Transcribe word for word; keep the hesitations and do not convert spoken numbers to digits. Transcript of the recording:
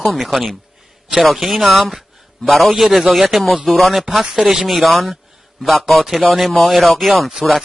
می‌کنیم، چرا که این امر برای رضایت مزدوران پست رژیم ایران و قاتلان ما عراقیان صورت.